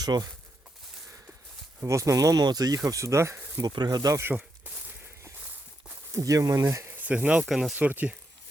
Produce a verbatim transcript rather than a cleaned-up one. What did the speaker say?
Що в основному заїхав сюди, бо пригадав, що є в мене сигналка на сорті.